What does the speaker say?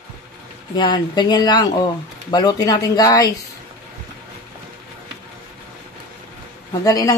Yan, ganyan lang, oh. Balutin natin, guys. Madali lang.